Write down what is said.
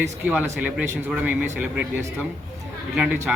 కి వాళ్ళ సెలబ్రేషన్స్ కూడా మేమే సెలబ్రేట్ చేస్తాం. ఇట్లాంటివి.